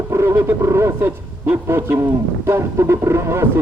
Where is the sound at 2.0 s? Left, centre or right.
Right.